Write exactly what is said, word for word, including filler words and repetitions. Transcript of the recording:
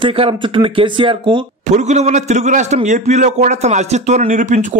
శ్రీకారం చుట్టిన కేసీఆర్ కు పొరుగున ఉన్న తెలుగు రాష్ట్రం ఏపీలో కూడా తన అస్తిత్వాన్ని నిరూపించుకో.